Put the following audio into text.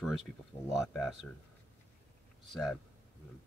Destroys people a lot faster. Sad.